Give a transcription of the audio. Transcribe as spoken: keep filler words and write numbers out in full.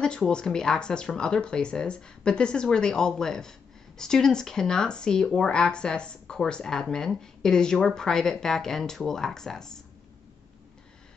The tools can be accessed from other places, but this is where they all live. Students cannot see or access course admin. It is your private back-end tool access.